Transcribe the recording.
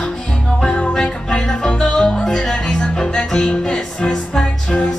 Being aware we can play the full note in a decent, but their deepest respect.